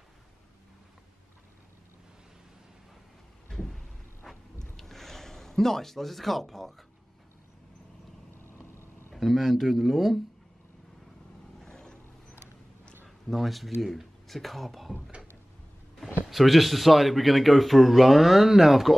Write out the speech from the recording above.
Nice, like it's a car park. And a man doing the lawn. Nice view. It's a car park. So we just decided we're going to go for a run. Now I've got